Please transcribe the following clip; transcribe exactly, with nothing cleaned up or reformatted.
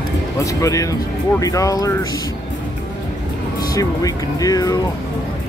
Let's put in forty dollars. See what we can do.